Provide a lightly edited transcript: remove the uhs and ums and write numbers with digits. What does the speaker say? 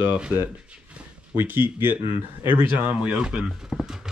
Stuff that we keep getting every time we open.